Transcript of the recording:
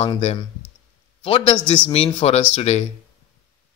Them. What does this mean for us today?